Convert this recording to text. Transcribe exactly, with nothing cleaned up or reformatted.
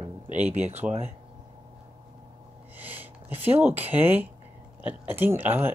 A B X Y. They feel okay. I, I think I.